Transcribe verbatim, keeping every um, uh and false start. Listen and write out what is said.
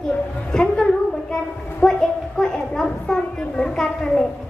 กิน ฉันก็รู้เหมือนกันว่าเองก็แอบรับซ่อนกินเหมือนกันนั่นแหละ